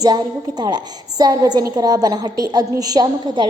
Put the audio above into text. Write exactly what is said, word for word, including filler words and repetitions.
ಜಾರಿ ಹೋಗಿದ್ದಾಳೆ. ಸಾರ್ವಜನಿಕರ ಬನಹಟ್ಟಿ ಅಗ್ನಿಶಾಮಕ ದಳ.